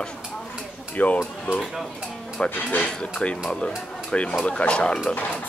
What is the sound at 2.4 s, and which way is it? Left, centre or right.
Speech, left.